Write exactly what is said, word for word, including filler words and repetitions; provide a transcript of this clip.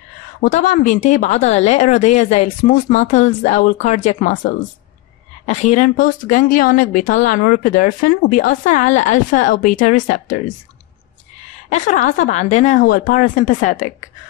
وطبعا بينتهي بعضلة لا إرادية زي ال smooth muscles أو ال cardiac muscles. أخيرا postganglionic بيطلع norepinephrine وبيأثر على ألفا أو beta receptors. آخر عصب عندنا هو ال parasympathetic.